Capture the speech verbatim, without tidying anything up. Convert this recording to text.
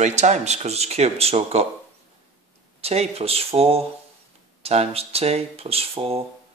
Three times because it's cubed, so I've got t plus four times t plus four.